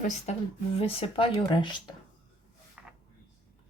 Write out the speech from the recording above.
Висипаю решту.